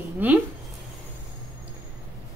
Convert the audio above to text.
Bene.